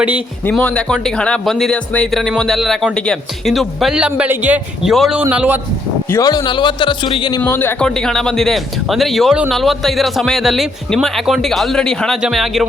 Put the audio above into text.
ನಿಮ್ಮ ಒಂದು ಅಕೌಂಟಿಗೆ ಹಣ ಬಂದಿದೆ ಸ್ನೇಹಿತರೆ. ನಿಮ್ಮ ಒಂದು ಎಲ್ಲರ ಅಕೌಂಟಿಗೆ ಇಂದು ಬೆಳ್ಳಂ ಬೆಳಿಗ್ಗೆ 7:40ರ ಸುರಿಗೆ ನಿಮ್ಮ ಒಂದು ಅಕೌಂಟಿಗೆ ಹಣ ಬಂದಿದೆ. ಅಂದರೆ 7:45ರ ಸಮಯದಲ್ಲಿ ನಿಮ್ಮ ಅಕೌಂಟಿಗೆ ಆಲ್ರೆಡಿ ಹಣ ಜಮೆ ಆಗಿರುವ.